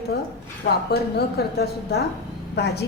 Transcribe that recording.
वापर न करता सुद्धा भाजी.